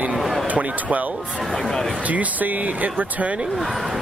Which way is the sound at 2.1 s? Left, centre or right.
Right.